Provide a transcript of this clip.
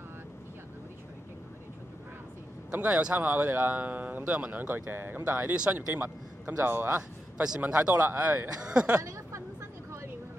啊、啲人啊嗰啲取經啊，佢哋出咗 brand 先。咁梗係有參考下佢哋啦，咁都有問兩句嘅。咁但係呢啲商業機密，咁就啊費事問太多啦，唉。但係你個瞓身嘅概念係咪？